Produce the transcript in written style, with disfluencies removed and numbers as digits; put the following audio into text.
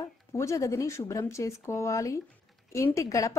పూజ గదిని శుభ్రం చేసుకోవాలి. ఇంటి గడప.